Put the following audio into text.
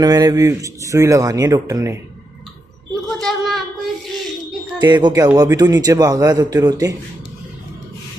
मेरे भी सुई लगानी है डॉक्टर ने। तेरे को क्या हुआ? अभी तू नीचे भागा रोते रोते।